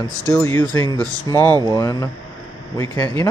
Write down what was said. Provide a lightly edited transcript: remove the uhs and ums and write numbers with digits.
And still using the small one, we can, you know.